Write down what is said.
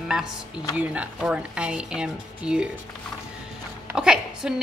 Mass unit, or an AMU. Okay, so